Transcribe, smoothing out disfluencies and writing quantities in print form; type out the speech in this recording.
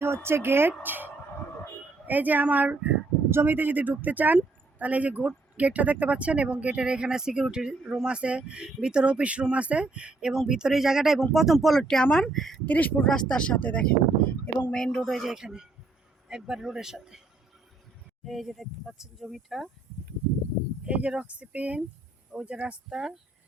হচ্ছে গেট। এই যে আমার জমিতে যদি ঢুকতে চান তাহলে এই যে গেটটা দেখতে পাচ্ছেন, এবং গেটের এখানে সিকিউরিটি রুম আছে, ভিতরে অফিস রুম আছে, এবং ভিতরে এই জায়গাটা, এবং প্রথম প্লটটি আমার 30 ফুট রাস্তার সাথে দেখেন, এবং মেইন রোড হয়ে যে এখানে একবার রোডের সাথে। এই যে দেখতে পাচ্ছেন জমিটা, এই যে রক্সিপিন, ওই যে রাস্তা।